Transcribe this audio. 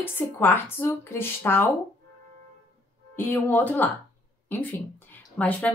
Quartzo, cristal e um outro lá. Enfim, mas pra